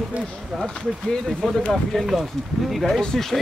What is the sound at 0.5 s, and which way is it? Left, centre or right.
Speech, centre.